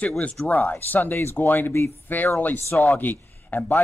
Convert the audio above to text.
It was dry. Sunday's going to be fairly soggy, and by